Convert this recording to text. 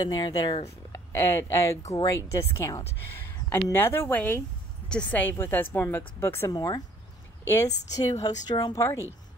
In there that are at a great discount. Another way to save with Usborne Books and More is to host your own party.